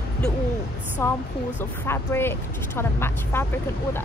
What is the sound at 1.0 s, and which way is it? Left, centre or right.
Speech, centre.